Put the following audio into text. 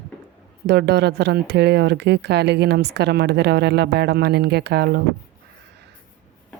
ದೊಡ್ಡವ್ರು ಅದಾರ ಅಂಥೇಳಿ ಅವ್ರಿಗೆ ಕಾಲಿಗೆ ನಮಸ್ಕಾರ ಮಾಡಿದರೆ ಅವರೆಲ್ಲ ಬೇಡಮ್ಮ ನಿನಗೆ ಕಾಲು.